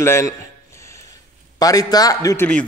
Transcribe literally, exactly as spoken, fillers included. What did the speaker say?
L E N. Parità di utilizzo.